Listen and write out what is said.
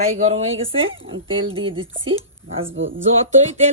কড়াই গরম হয়ে গেছে, তেল দিয়ে দিচ্ছি, ভাজবো। যতই তেল।